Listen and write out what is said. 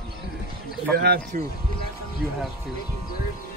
You have to. You have to.